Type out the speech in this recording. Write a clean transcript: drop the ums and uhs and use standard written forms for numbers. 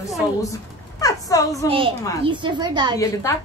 Eu só uso um pomada. Isso é verdade. E ele tá